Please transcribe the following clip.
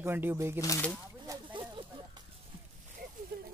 വേണ്ടി ഉപയോഗിക്കുന്നുണ്ട്.